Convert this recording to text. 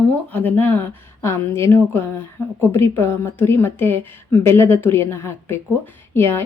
ಅದನ್ನು ಏನು ಕೊಬ್ಬರಿ ತುರಿ ಮತ್ತು ಬೆಲ್ಲದ ತುರಿಯನ್ನು ಹಾಕಬೇಕು.